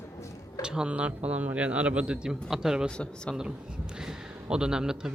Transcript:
Çanlar falan var. Yani araba dediğim at arabası sanırım. O dönemde tabii.